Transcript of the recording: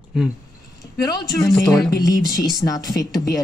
With all due The mayor believes she is not fit to be a